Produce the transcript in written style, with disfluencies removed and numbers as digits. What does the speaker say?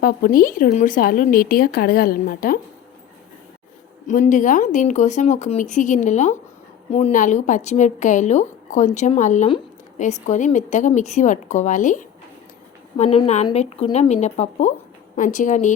పప్పుని 2-3 సార్లు నీట్గా కడగాలన్నమాట. ముందుగా దీనికోసం ఒక మిక్సీ గిన్నెలో 3-4 పచ్చిమిరపకాయలు, కొంచెం అల్లం వేసుకొని మెత్తగా మిక్సీ పట్టుకోవాలి. మనం నానబెట్టుకున్న మినపప్పు మంచిగా.